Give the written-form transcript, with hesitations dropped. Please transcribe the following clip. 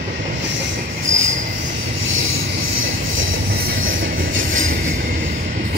(no speech)